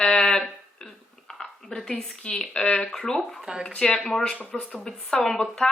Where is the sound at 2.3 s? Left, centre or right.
Left.